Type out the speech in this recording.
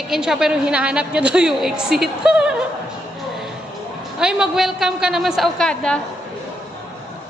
Check-in siya pero hinahanap niya daw yung exit. Ay, mag-welcome ka naman sa Okada.